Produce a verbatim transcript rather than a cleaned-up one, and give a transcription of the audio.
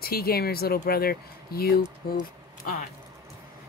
T-Gamer's little brother, you move on.